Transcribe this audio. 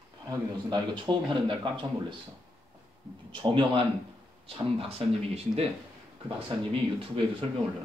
편하게 누워서 나 이거 처음 하는 날 깜짝 놀랐어. 저명한 잠 박사님이 계신데 그 박사님이 유튜브에도 설명을 올려놨어요.